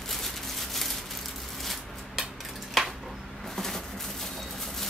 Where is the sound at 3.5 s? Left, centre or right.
Centre.